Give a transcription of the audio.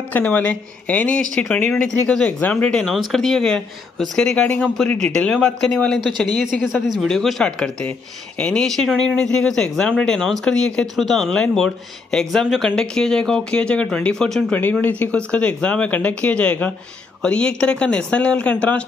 करने वाले हैं NEST 2023 का जो exam date announce कर दिया गया है उसके रिगार्डिंग हम पूरी डिटेल में बात करने वाले हैं। तो चलिए इसी के साथ इस वीडियो को स्टार्ट करते हैं। NEST 2023 का जो exam date announce कर दिया गया through the online board exam जो कंडक्ट किया जाएगा वो किया जाएगा 24 जून 2023 को। उसका जो एग्जाम है कंडक्ट किया जाएगा और ये एक तरह का नेशनल लेवल का एंट्रेंस।